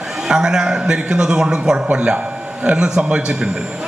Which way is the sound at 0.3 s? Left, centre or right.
Centre.